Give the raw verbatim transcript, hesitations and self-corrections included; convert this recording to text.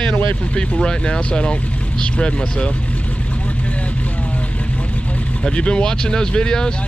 Away from people right now so I don't spread myself. Have you been watching those videos?